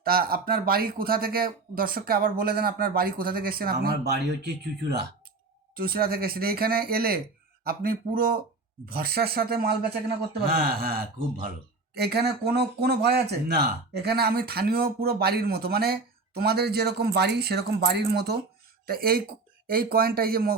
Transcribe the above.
তা আপনার বাড়ি কোথা থেকে, দর্শককে আবার বলে দেন আপনার বাড়ি কোথা থেকে এসেছেন আপনি? আমার বাড়ি হচ্ছে চুঁচুড়া। চুঁচুড়া থেকে এসেছেন। এইখানে এলে আপনি পুরো ভরসার সাথে মাল বেচা কেনা করতে পারবেন? হ্যাঁ হ্যাঁ, খুব ভালো। এখানে কোনো কোনো ভয় আছে? না। এখানে আমি স্থানীয় পুরো বাড়ির মতো, মানে তোমাদের যেরকম বাড়ি সেরকম বাড়ির মতো। তা এই কয়েনটা এই যে।